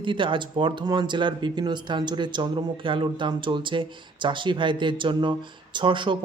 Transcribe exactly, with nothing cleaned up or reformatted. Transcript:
আজ বর্ধমান জেলার বিভিন্ন স্থান জুড়ে চন্দ্রমুখী আলুর দাম চলছে চাষি ভাইদের জন্য ছশো।